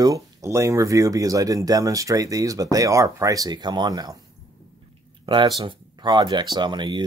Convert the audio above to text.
A lame review because I didn't demonstrate these, but they are pricey. Come on now. But I have some projects that I'm going to use.